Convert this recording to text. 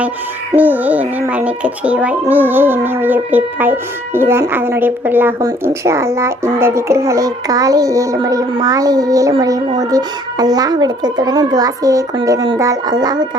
நீயே என்னை மரணிக்கச் செய்வாய், நீயே என்னை உயிர்ப்பிப்பாய். இதுதான் அதனுடைய பொருளாகும். இன்ஷா அல்லாஹ் இந்த திக்ர்களை காலை 7 முறையும் மாலை 7 முறையும் ஓதி அல்லாஹ்விடத்தில் தொடர்ந்து துஆ செய்து கொண்டிருந்தால் அல்லாஹு.